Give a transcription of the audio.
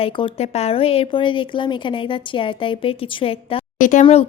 করতে পারো। এরপরে দেখলাম এখানে একটা চেয়ার টাইপের কিছু একটা, এটা আমরা।